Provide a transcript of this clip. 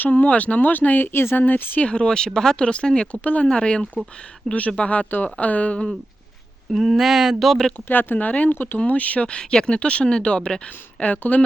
Що можна і за не всі гроші. Багато рослин я купила на ринку, дуже багато. Не добре купляти на ринку, тому що, як не то, що не добре, коли ми